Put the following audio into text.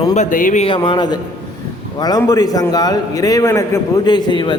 ரொம்ப தெய்வீகமானது. வலம்புரி சங்கால் இறைவனுக்கு பூஜை செய்வது.